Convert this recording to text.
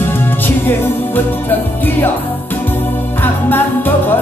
지금부터 뛰어 앞만 보고.